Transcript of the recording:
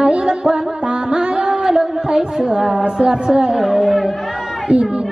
ꞌlớ ꞌquám ta ꞌnái ơi, ꞌlống thái sửa sửa sưởi. Ỉn